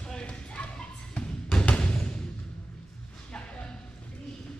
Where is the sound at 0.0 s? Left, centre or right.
Left.